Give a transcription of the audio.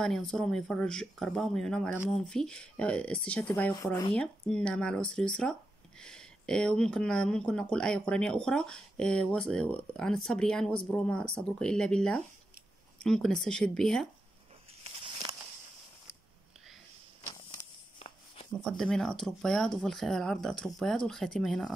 أن ينصرهم ويفرج كربهم ويعينهم على ما هم فيه. استشهدت بآية قرآنية، إن مع العسر يسرا. وممكن نقول آية قرآنية أخرى عن الصبر، يعني واصبر وما صبرك إلا بالله، ممكن نستشهد بها. مقدم هنا أترك بياض، وفي العرض أترك بياض، والخاتمة هنا.